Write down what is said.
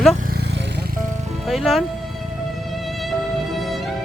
Hala? Kailan?